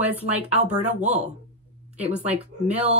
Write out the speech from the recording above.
Was like Alberta wool. It was like mill.